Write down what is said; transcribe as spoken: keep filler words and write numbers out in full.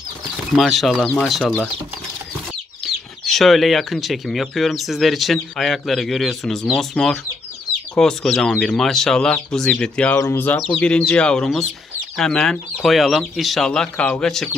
Maşallah maşallah. Şöyle yakın çekim yapıyorum sizler için. Ayakları görüyorsunuz mosmor. Koskocaman bir maşallah bu zibrit yavrumuza. Bu birinci yavrumuz. Hemen koyalım. İnşallah kavga çıkmaz.